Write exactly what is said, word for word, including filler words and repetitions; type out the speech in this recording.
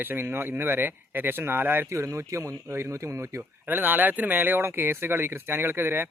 ശേഷം ഇന്നോ ഇന്ന് വരെ ഏകദേശം നാലായിരത്തി ഒരുന്നൂറ്റിയോ മുൻ ഇരുന്നൂറ്റി മുന്നൂറ്റിയോ, അതായത് നാലായിരത്തിന് മേലെയോളം കേസുകൾ ഈ ക്രിസ്ത്യാനികൾക്കെതിരെ.